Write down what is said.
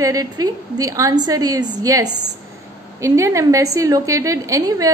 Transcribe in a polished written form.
Territory? The answer is yes. Indian embassy located anywhere